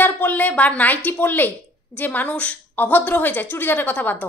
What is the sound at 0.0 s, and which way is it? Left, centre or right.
A woman's voice, left.